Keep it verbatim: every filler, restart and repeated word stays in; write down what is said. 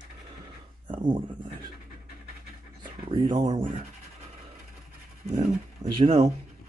That one would have been nice. three dollar winner. Now, as you know,